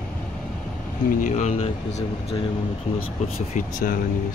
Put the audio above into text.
Minimalne jakieś zabrudzenia mamy tu na podsufitce, ale nie jest.